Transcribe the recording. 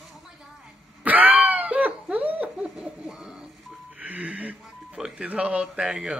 Oh my god. Fucked this whole thing up.